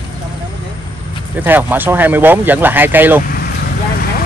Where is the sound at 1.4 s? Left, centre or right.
Centre.